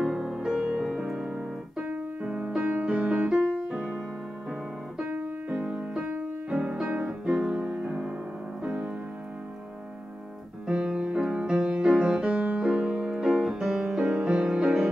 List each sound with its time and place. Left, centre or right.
0.0 s music: centre
2.2 s music: centre
2.8 s music: centre
3.7 s keyboard: centre
5.5 s music: right
10.7 s music: centre
14.6 s music: centre